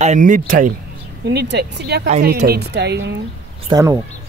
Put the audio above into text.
I need time. You need time. Sijakata. You I need time. Need time. Stano.